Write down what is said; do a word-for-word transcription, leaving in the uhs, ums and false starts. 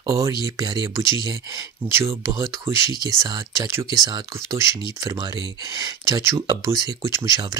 और ये प्यारे अब्बू जी हैं जो बहुत खुशी के साथ चाचू के साथ गुफ्तो शनीद फरमा रहे हैं। चाचू अब्बू से कुछ मुशावरत।